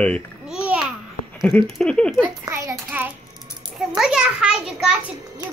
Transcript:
Yeah. Let's hide, okay? So look at how you got to. You.